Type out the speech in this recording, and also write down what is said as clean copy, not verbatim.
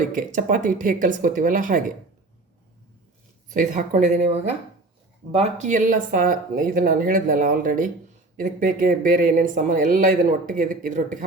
ಚಪಾತಿ ಹಿಟ್ಟು ಹೇಗೆ ಕಲಿಸ್ಕೋತೀವಲ್ಲ ಹಾಗೆ. ಸೊ ಇದು ಹಾಕ್ಕೊಂಡಿದ್ದೀನಿ ಇವಾಗ. ಬಾಕಿ ಎಲ್ಲ ಇದು ನಾನು ಹೇಳಿದ್ನಲ್ಲ ಆಲ್ರೆಡಿ, ಇದಕ್ಕೆ ಬೇಕೆ ಬೇರೆ ಏನೇನು ಸಾಮಾನು ಎಲ್ಲ ಇದನ್ನು ಒಟ್ಟಿಗೆ ಇದ್ರೊಟ್ಟಿಗೆ.